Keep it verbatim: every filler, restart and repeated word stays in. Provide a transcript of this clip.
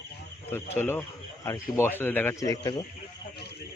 তো চলো আর কি বক্স দেখাচ্ছি, দেখতে থাকো।